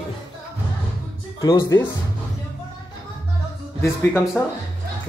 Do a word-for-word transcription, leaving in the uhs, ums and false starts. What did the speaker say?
Close this. This becomes a